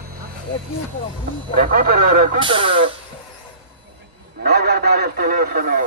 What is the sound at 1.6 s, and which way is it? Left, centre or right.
Speech, right.